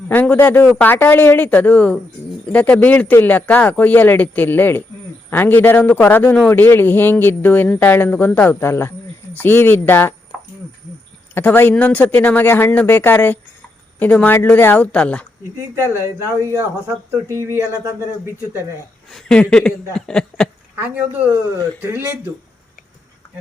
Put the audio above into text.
ಹಂಗುದು ಅದು ಪಾಟಾಳಿ ಹೇಳಿತ್ತು, ಅದು ಇದಕ್ಕೆ ಬೀಳ್ತಿಲ್ಲ ಅಕ್ಕ, ಕೊಯ್ಯಲಡಿತಿಲ್ಲ ಹೇಳಿ. ಹಂಗೆ ಇದರೊಂದು ಕೊರದು ನೋಡಿ ಹೇಳಿ, ಹೆಂಗಿದ್ದು ಎಂತ ಹೇಳಿ ಗೊತ್ತಾಗುತ್ತಲ್ಲ, ಸೀವಿದ್ದ ಅಥವಾ ಇನ್ನೊಂದ್ಸತಿ ನಮಗೆ ಹಣ್ಣು ಬೇಕಾದ್ರೆ ಇದು ಮಾಡ್ಲುದೇ ಆಗುತ್ತಲ್ಲ. ಇದಿತ್ತಲ್ಲ, ನಾವೀಗ ಹೊಸತ್ತು ಟಿವಿ ಎಲ್ಲ ತಂದ್ರೆ ಬಿಚ್ಚುತ್ತೇನೆ ಪೆಟ್ಟಿಗೆಯಿಂದ. ಹಾಗೆ ಒಂದು ಥ್ರಿಲ್ ಇದ್ದು.